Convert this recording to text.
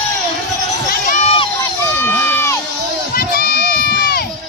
Ayo, ayo, ayo.